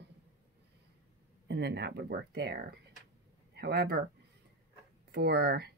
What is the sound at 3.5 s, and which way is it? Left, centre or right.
Speech, right.